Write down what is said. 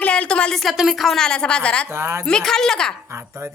तुम्हाला दिसला, तुम्ही खाऊन आला असा बाजारात. मी खाल्लं का? आता.